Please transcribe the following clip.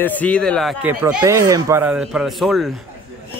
Sí, de las que protegen para el sol.